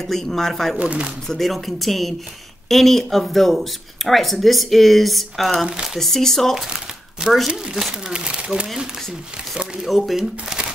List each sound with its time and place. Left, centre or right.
0.0 s speech: centre
0.7 s speech: right
1.3 s speech: centre
6.7 s crumpling: centre
7.4 s speech: centre
9.8 s speech: centre
10.1 s speech: centre